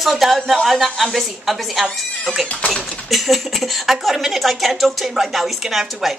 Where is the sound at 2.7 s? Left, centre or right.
Centre.